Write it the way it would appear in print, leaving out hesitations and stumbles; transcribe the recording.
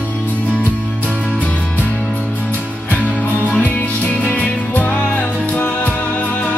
And the pony she named Wildfire.